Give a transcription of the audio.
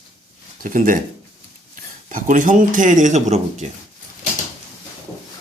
자, 근데 바꾸는 형태에 대해서 물어볼게.